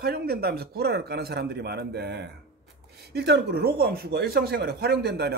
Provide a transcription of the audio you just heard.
활용된다면서 구라를 까는 사람들이 많은데, 일단은 그 로그 함수가 일상생활에 활용된다.